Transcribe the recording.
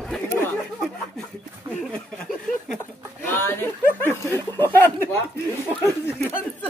Wani.